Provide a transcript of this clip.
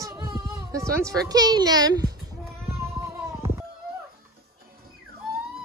This one's for Caleb.